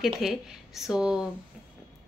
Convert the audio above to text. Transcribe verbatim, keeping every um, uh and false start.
के थे। सो।